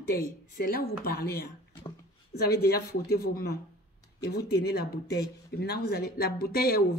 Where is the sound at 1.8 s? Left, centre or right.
Centre.